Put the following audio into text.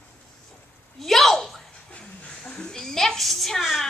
Yo! The next time.